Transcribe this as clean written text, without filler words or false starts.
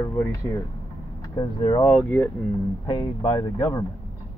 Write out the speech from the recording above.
Everybody's here because they're all getting paid by the government.